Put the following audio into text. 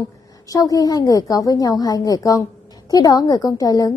Sau khi hai người có với nhau hai người con, khi đó người con trai lớn.